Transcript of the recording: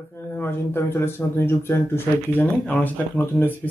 অচিন্তা, আমি চলে এসেছি নতুন ইউটিউব চ্যানেল টুষার কিচেনে। আমার সাথে একটা নতুন রেসিপি।